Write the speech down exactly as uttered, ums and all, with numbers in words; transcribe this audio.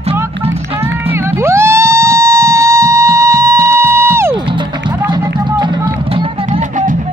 Woo!